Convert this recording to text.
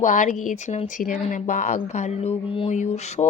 বার গিয়েছিলাম চিড়িয়াখানায়, বাঘ, ভাল্লুক, ময়ূর সব।